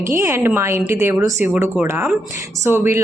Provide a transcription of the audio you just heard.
And మా ఇంటి దేవుడు శివుడు కూడా. సో వీళ్ళు.